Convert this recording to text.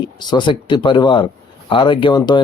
స్వశక్తి పరివార్ ఆరోగ్యవంతమైన.